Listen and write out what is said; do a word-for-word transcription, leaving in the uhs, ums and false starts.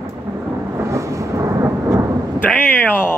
Damn!